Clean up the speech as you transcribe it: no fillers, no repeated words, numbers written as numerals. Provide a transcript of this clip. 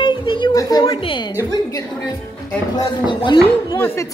Then you recording. If we can get through this and pleasantly, you want to